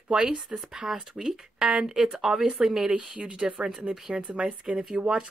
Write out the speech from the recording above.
Twice this past week, and it's obviously made a huge difference in the appearance of my skin. If you watched